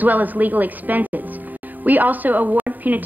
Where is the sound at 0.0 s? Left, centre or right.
Right.